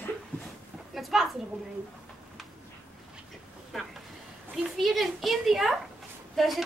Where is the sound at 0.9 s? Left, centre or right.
Centre.